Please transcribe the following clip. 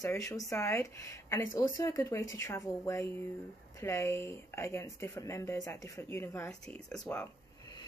Social side, and it's also a good way to travel where you play against different members at different universities as well.